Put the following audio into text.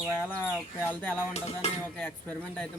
ఒకవేళ పేలితే ఎలా ఉంటుందని ఒక ఎక్స్పెరిమెంట్ అయితే.